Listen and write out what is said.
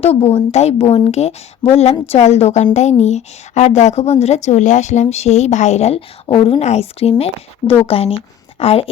তো বোন, তাই বোনকে বললাম চল দোকানটায় নিয়ে। আর দেখো বন্ধুরা, চলে আসলাম সেই ভাইরাল অরুণ আইসক্রিমের দোকানে। আর।